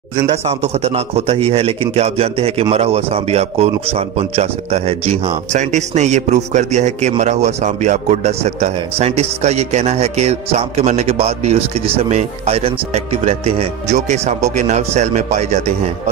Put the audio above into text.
जिंदा सांप तो खतरनाक होता ही है, लेकिन क्या आप जानते हैं कि मरा हुआ सांप भी आपको नुकसान पहुंचा सकता है? जी हाँ, साइंटिस्ट ने ये प्रूफ कर दिया है कि मरा हुआ सांप भी आपको डस सकता है। साइंटिस्ट का ये कहना है कि सांप के मरने के बाद भी उसके जिस्म में आयरन एक्टिव रहते हैं, जो कि सांपों के नर्व सेल में पाए जाते हैं। और